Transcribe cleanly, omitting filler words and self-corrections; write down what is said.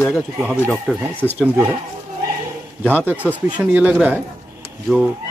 जाएगा, चूँकि वहाँ भी डॉक्टर हैं। सिस्टम जो है, जहाँ तक सस्पिशन ये लग रहा है, जो।